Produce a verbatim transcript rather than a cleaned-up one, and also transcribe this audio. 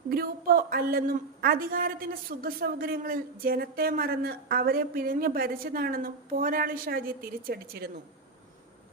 ഗ്രൂപ്പോ അല്ലെന്നും അധികാരത്തിന്റെ സുഖസൗകര്യങ്ങളിൽ ജനത്തെ മറന്ന് അവരെ പിഴിഞ്ഞ് ഭരിച്ചതാണെന്നും പോരാളി ഷാജി തിരിച്ചടിച്ചിരുന്നു.